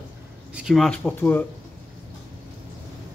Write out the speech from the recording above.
Ce qui marche pour toi.